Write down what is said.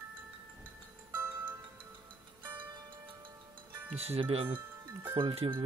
This is a bit of the quality of the